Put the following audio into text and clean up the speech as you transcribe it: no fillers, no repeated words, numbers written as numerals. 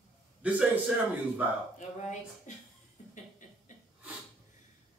This ain't Samuel's vow. All right.